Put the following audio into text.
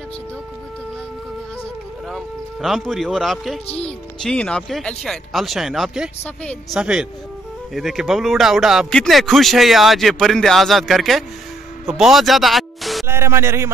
दो कबूतर लाए, इनको भी आज़ाद कर। रामपुरी। और आपके? चीन। चीन। आपके? अलशाइन। अलशाइन। आपके? सफेद। सफेद। ये देखिए बबलू उड़ा उड़ा, आप कितने खुश है ये आज ये परिंदे आज़ाद करके, तो बहुत ज़्यादा। रहीम।